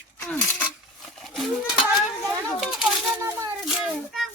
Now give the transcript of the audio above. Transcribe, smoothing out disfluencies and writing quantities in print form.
எனக்கும் கொஞ்சம் இருக்கு.